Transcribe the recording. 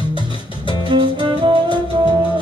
(no speech)